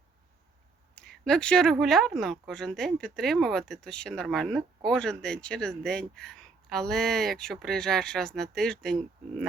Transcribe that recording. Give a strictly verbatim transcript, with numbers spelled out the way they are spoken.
Ну, якщо регулярно кожен день підтримувати, то ще нормально. Не кожен день, через день. Але якщо приїжджаєш раз на тиждень,